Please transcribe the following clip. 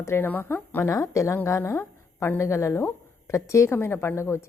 నమః. మన తెలంగాణ పండుగలలో ప్రత్యేకమైన పండుగ వచ్చి.